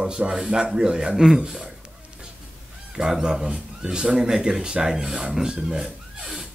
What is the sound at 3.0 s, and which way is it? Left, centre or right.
Speech, centre.